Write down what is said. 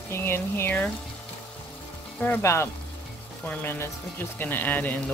In here for about 4 minutes, we're just going to add in the